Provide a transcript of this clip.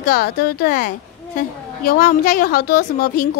个对不对？有啊，我们家有好多什么苹果。